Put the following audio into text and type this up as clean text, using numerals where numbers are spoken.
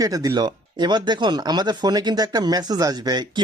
কেটে দিল। এবার দেখুন আমাদের ফোনে কিন্তু একটা মেসেজ আসবে। কি?